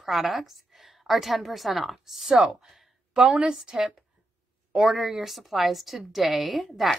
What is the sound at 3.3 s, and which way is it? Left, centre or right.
Speech, right.